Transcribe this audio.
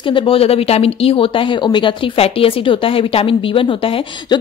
इसके अंदर बहुत ज्यादा विटामिन ई होता है, omega 3 fatty acid होता है, विटामिन B1 होता है, जो।